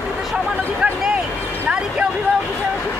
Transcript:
সমান অধিকার নেই, নারীকে অভিভাবক হিসেবে।